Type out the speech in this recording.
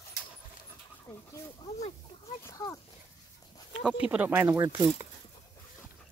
Thank you. Oh my God, pup. Hope people don't mind the word poop.